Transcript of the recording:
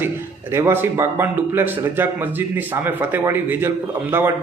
રહેવાસી બાગબાન ડુપ્લેક્સ, રજાક મસ્જિદની સામે, ફતેવાડી, વેજલપુર, અમદાવાદ.